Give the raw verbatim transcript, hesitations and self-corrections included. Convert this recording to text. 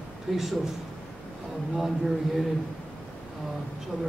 piece of, of non-variegated, uh, so there.